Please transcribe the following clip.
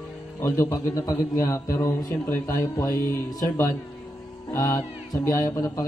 Although pagod na pagod nga, pero siyempre tayo po ay servant at sa biyaya po ng Panginoon.